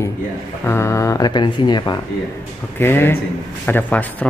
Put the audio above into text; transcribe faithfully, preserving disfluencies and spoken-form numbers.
Iya. Uh, referensinya ya Pak. Iya. Oke. Referensinya. Ada Fastron.